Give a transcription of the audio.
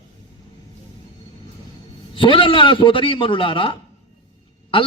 సోదరులారా, సోదరీమణులారా,